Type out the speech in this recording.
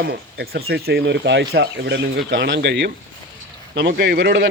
Exercise ചെയ്യുന്ന ഒരു കാഴ്ച ഇവിടെ നിങ്ങൾക്ക് കാണാൻ കഴിയും. നമുക്ക് ഇവരോട് തന്നെ.